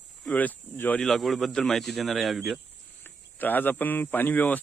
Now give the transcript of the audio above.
वेळेस ज्वारी लागवडबद्दल माहिती देणार आहे या व्हिडिओत. तर आज आपण पाणी व्यवस्था.